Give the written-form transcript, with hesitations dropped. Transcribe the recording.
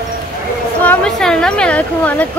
சுவாமி சரணம். எல்லாருக்கும் வணக்கம்.